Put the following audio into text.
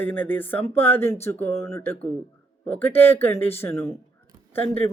సంపాదించుకొనుటకు ఒకటే కండిషను, తండ్రి.